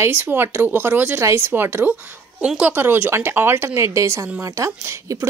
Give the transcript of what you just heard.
Rice water ఒకరోజు rice water, ఇంకొక రోజు అంటే ఆల్టర్నేట్ డేస్ అనమాట. ఇప్పుడు.